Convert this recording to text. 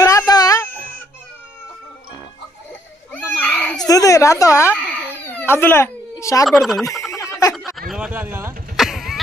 రాస్తావా స్తుతి? రాస్తావా? అద్దులే, షాక్ కొడుతుంది.